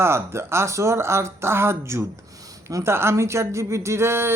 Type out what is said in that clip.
আসর আর তাহাজ্জুদ। তা আমি চ্যাট জিপিটিরে।